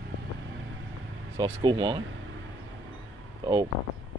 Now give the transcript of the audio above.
សស្គុះហ្មងអូ។